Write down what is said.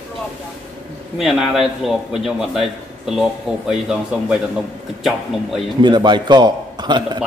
មានអាណាដែលធ្លាប់ខ្ញុំអត់ដែលធ្លាប់ហូបអីសងសុំបីតែនំកញ្ចប់នំអី មានតែបាយកក។ មានតែ។